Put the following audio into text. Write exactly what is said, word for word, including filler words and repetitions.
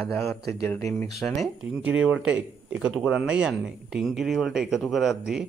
හදාගත්ත gelatine මිශ්‍රණය tin කිරි වලට එකතු කරන්න යන්නේ. ටින් කිරි වලට එකතු කරද්දී.